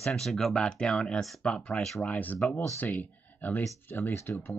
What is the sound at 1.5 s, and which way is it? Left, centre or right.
Speech, centre.